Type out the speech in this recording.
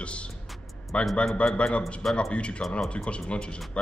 Just bang up a YouTube channel now. Two Conscious Lunches. Just bang.